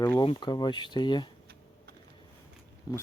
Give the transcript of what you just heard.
Переломка, бачите, є.